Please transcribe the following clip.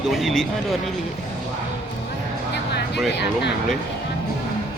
โดนอีหลี เออโดนอีหลี บ่ได้เข้าโรงหนังเลย